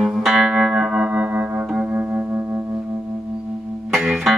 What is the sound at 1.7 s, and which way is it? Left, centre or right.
Keyboard, right.